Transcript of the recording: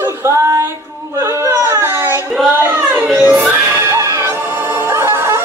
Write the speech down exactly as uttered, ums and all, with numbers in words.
Bye, cruel. Bye. Bye.